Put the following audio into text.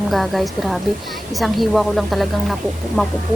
Guys, grabe. Isang hiwa ko lang talagang mapupuno.